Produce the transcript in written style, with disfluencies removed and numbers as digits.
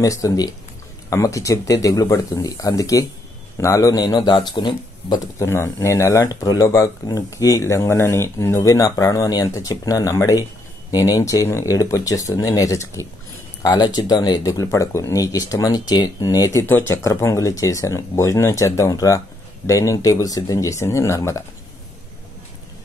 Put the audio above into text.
వేస్తుంది. అమ్మకి చెబితే దిగులు పడుతుంది. అందుకే నాలో నేను దాచుకుని బతుకుతున్నాను. నేను ఎలాంటి ప్రలోభానికి లొంగనని, నువ్వే నా ప్రాణం అని ఎంత చెప్పినా నమ్మడే. నేనేం చేయను? ఏడుపు వచ్చేస్తుంది నీరజకి. ఆలోచిద్దాంలే, దిగులు పడకు. నీకు ఇష్టమని నేతితో చక్కెర పొంగలి చేశాను, భోజనం చేద్దాం రా. డైనింగ్ టేబుల్ సిద్ధం చేసింది నర్మద.